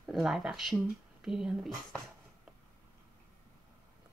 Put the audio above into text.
Live action Beauty and the Beast.